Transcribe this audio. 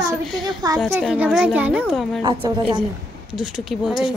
তো আজকে আর মাজলাম না। তো আমার আচ্ছা, ওরা এই যে দুষ্টু কি বলছে।